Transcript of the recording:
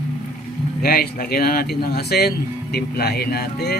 Guys, lagyan na natin ng asin. Timplahin natin.